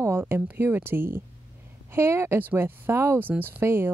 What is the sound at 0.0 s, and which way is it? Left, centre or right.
A woman's voice, right.